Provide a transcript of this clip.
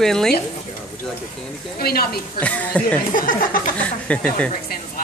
Enley. Would you like a candy cane? I mean, not me personally. I don't want to break Santa's.